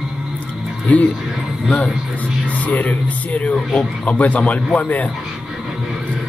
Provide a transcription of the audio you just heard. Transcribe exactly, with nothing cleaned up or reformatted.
И на серию, серию об, об этом альбоме.